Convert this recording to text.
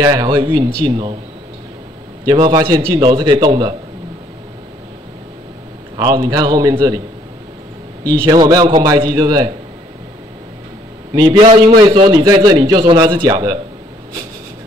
还会运镜哦。有没有发现镜头是可以动的？好，你看后面这里，以前我们用空拍机，对不对？你不要因为说你在这里就说它是假的。